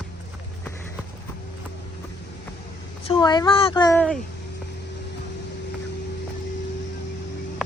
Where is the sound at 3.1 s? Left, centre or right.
Centre.